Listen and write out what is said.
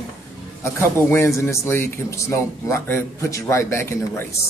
A couple wins in this league can put you right back in the race.